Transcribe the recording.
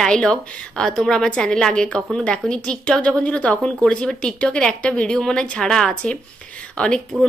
Dialogue তোমরা আমার চ্যানেলে আগে কখনো দেখোনি। টিকটক যখন ছিল তখন করেছি, বাট টিকটকের একটা ভিডিও মনে হয় ছাড়া আছে, অনেক পুরনো।